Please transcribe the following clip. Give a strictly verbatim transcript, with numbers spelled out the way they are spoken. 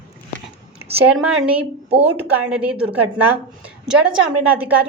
શહેરમાં અણી પોર્ટ કાંડની દુર્ઘટના, જાડા ચામડીના અધિકારી.